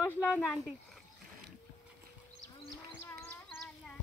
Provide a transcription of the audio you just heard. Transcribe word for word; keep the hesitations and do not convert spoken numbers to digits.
జోష్లో ఉంది ఆంటీ.